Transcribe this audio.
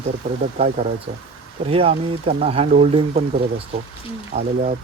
तर पर्यटक काय करायचं, तर हे आम्ही त्यांना हँड होल्डिंग पण करत असतो आलेल्या.